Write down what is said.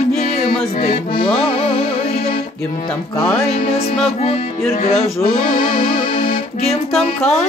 Jaunimas dainuoja, gimtam kaime smagu ir gražu, gimtam kaime.